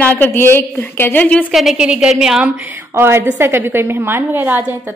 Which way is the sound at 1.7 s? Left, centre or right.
Centre.